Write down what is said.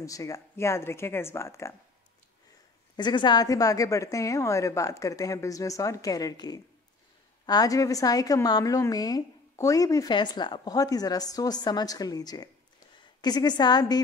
समझेगा, याद रखिएगा इस बात का। इसी के साथ ही आगे बढ़ते हैं और बात करते हैं बिजनेस और कैरियर की। आज व्यवसायिक मामलों में कोई भी फैसला बहुत ही ज़रा सोच समझ कर लीजिए। किसी के साथ भी।